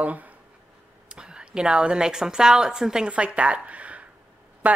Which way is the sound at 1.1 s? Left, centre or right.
Centre.